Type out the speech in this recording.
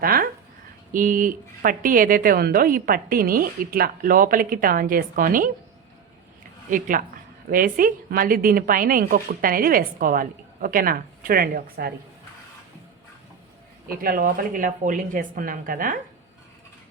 ఈ పట్టీ ఏదైతే ఉందో ఈ పట్టీని ఇట్లా లోపలికి టర్న్ చేసుకొని ఇట్లా వేసి మళ్ళీ దీనిపైన ఇంకొక కుట్టు అనేది వేసుకోవాలి. ఓకేనా? చూడండి ఒకసారి ఇట్లా లోపలికి ఇలా ఫోల్డింగ్ చేసుకున్నాం కదా.